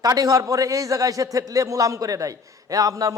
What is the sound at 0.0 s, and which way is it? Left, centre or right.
A man's voice, right.